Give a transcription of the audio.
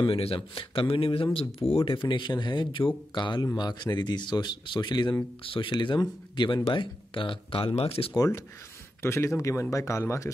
Communism. Communism वो definition है जो कार्ल मार्क्स ने दी थी। Socialism given by Karl Marx is called, socialism given by Karl Marx.